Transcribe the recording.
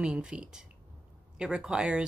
mean feat. It requires